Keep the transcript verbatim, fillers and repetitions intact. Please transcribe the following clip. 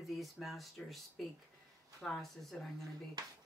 These Masters Speak classes that I'm gonna be.